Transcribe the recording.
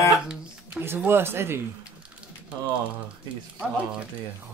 He's the worst Eddie. Oh, he's oh dear.